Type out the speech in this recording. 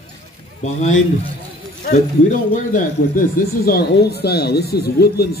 Behind, but we don't wear that with this. This is our old style. This is woodland.